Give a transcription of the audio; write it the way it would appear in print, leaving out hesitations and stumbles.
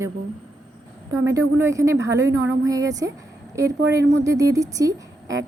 দেব। টমেটোগুলো এখানে ভালোই নরম হয়ে গেছে। এরপর এর মধ্যে দিয়ে দিচ্ছি 1